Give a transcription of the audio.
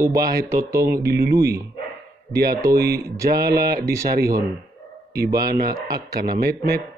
Umbahen tongtong dilului, diatoi jala disarihon Ibana angka na metmet.